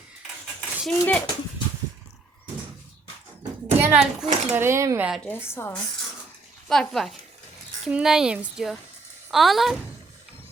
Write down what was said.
Şimdi genel kuşlara yem vereceğiz falan. Bak bak. Kimden yem istiyor? Aa lan.